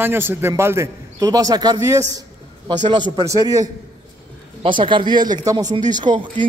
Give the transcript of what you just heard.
Años de embalde. Entonces va a sacar 10, va a ser la super serie. Va a sacar 10, le quitamos un disco, 15.